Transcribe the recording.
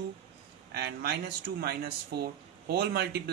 and minus 2 minus 4 whole multiply.